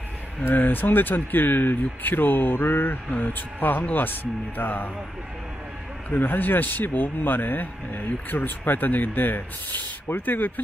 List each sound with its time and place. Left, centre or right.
0.5 s speech: left
6.0 s speech: left